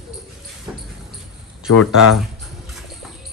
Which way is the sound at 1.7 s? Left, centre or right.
Left.